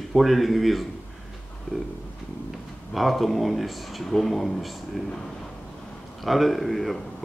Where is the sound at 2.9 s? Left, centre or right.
Centre.